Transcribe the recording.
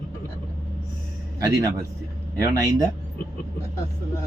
అది నా పరిస్థితి. ఏమన్నా అయిందా? అసలు.